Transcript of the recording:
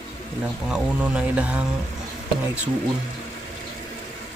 Ilang pangauno na ilahang mga igsuon.